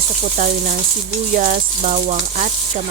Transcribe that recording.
Isa po tayo ng sibuyas, bawang at kamatis.